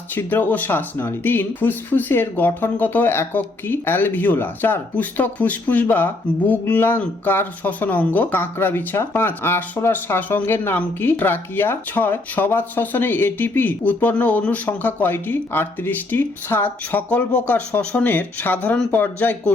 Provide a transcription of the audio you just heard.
ছিদ্র ও শ্বাসনালী। 3, ফুসফুসের গঠনগত একক কি? অ্যালভিওলাস। 4, পুস্তক ফুসফুস বা বুগলাং কার শ্বসন অঙ্গ? কাঁকড়া বিছা। 5, আরশোলার শ্বাস অঙ্গের নাম কি? ট্রাকিয়া। 6, সবাত শ্বসনে এটিপি উৎপন্ন অণুর সংখ্যা কয়টি? 38টি। 7, সকল প্রকার শ্বসনের সাধারণ পর্যায়।